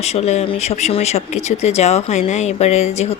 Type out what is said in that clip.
আসলে আমি সবসময় সব কিছুতে যাওয়া হয় না, এবারে যেহেতু।